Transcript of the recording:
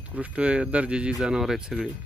उत्कृष्ट दर्जाची जनावर आहेत सगळी.